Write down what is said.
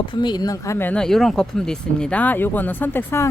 거품이 있는가 하면은 이런 거품도 있습니다. 요거는 선택 사항.